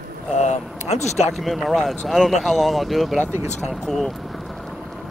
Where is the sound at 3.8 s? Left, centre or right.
Centre.